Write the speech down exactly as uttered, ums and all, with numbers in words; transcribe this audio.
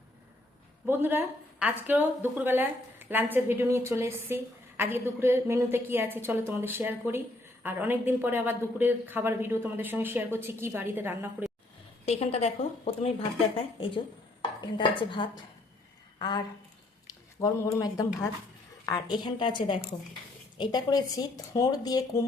বন্ধুরা, আজকেও দুপুরবেলায় লাঞ্চের ভিডিও নিয়ে চলে এসেছি। আজকে দুপুরের মেনুতে কি আছে চলো তোমাদের শেয়ার করি। আর অনেক দিন পরে আবার দুপুরের খাবার ভিডিও তোমাদের সঙ্গে শেয়ার করছি, কি বাড়িতে রান্না করে। তো এখানটা দেখো, প্রথমেই ভাত দেখায়, এই যে এখানটা আছে ভাত, আর গরম গরম একদম ভাত। আর এখানটা আছে দেখো, এটা করেছি থোড় দিয়ে কুমড়ো।